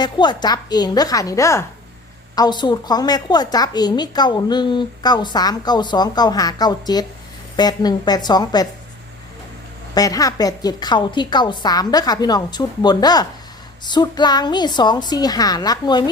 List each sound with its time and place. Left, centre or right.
0.0 s a woman's voice: centre
9.9 s a woman's voice: centre